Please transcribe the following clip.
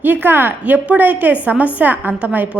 ఇక ఎప్పుడైతే సమస్య అంతమైపో.